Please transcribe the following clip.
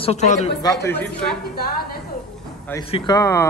Santuário gato egípcio aí. Lapidar, né, Douglas? Aí fica.